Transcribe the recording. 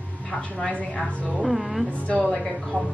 patronizing at all. It's still like a